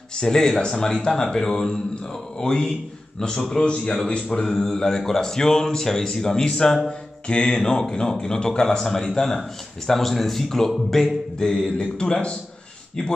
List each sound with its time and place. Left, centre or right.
0.1 s a man's voice: centre